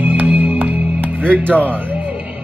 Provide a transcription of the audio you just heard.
Big time.